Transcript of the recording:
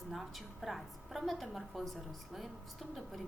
Знавчих праць про метаморфози рослин, вступ до.